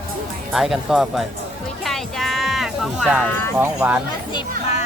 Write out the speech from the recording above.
ขายกันต่อไป กุ้ยช่ายจ้า ของหวาน กุ้ยช่ายของหวาน 10 บา